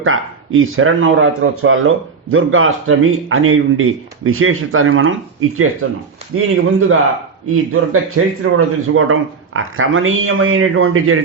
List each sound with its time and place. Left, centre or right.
0.0 s speech: right